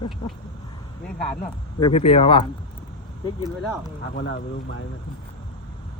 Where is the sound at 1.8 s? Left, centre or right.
Centre.